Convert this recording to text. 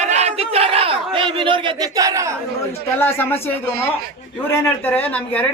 ಧಿಕ್ಕಾರ, ಕೆಇಬಿನವ್ರಿಗೆ ಧಿಕ್ಕಾರ. ಇಷ್ಟೆಲ್ಲ ಸಮಸ್ಯೆ ಇದ್ರು ಇವ್ರು ಏನ್ ಹೇಳ್ತಾರೆ, ನಮ್ಗೆ ಎರಡು.